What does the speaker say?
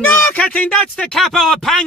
No, Kathleen, that's the capo of Pan.